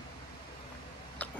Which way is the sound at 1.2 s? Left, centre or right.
Centre.